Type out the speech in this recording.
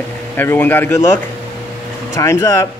Everyone got a good look? Time's up.